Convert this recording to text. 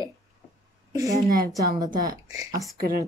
Gəlin Ərcanlıda asqırırdı.